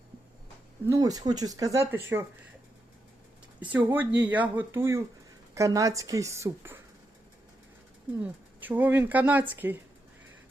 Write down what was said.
Ну, ось хочу сказати, що сьогодні я готую канадський суп. Ну, чого він канадський?